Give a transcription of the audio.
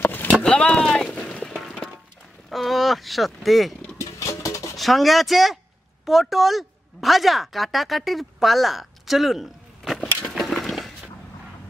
দুলাভাই। ও সত্যি, সঙ্গে আছে পটল ভাজা, কাটাকাটির পালা। চলুন।